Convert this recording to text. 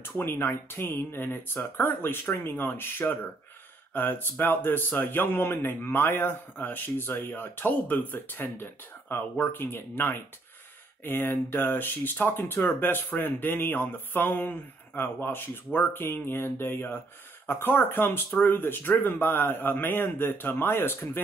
2019, and it's currently streaming on Shudder. It's about this young woman named Maya. She's a tollbooth attendant working at night. And she's talking to her best friend Denny on the phone while she's working, and a car comes through that's driven by a man that Maya is convinced